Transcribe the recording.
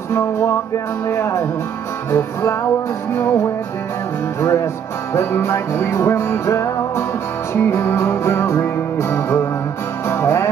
No walk down the aisle, no flowers, no wedding dress. That night we went down to the river.